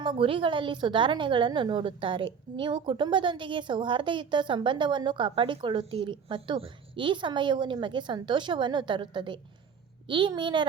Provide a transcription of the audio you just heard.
ಗುರಿಗಳಲ್ಲಿ ಸುಧಾರಣೆಗಳನ್ನು ನೋಡುತ್ತಾರೆ. ನೀವು ಕುಟುಂಬದೊಂದಿಗೆ ಸೌಹಾರ್ದಯುತ ಸಂಬಂಧವನ್ನು ಕಾಪಾಡಿಕೊಳ್ಳುತ್ತೀರಿ ಮತ್ತು ಈ ಸಮಯವು ನಿಮಗೆ ಸಂತೋಷವನ್ನು ತರುತ್ತದೆ. ಈ ಮೀನ.